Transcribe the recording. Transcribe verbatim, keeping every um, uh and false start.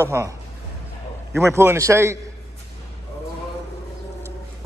Huh? You been pulling the shade?